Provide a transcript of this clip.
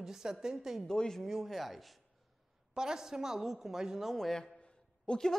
De 72 mil reais. Parece ser maluco, mas não é. O que